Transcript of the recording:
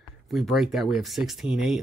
If we break that, we have 16.8.